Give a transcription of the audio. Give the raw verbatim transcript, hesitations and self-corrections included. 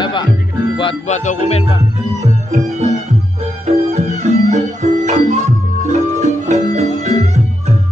Ya, Pak, buat buat dokumen, Pak.